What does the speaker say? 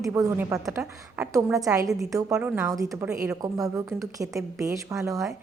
দিব ধনে পাতাটা, আর তোমরা চাইলে দিতেও পারো, নাও দিতে পারো, এরকমভাবেও কিন্তু খেতে বেশ ভালো হয়।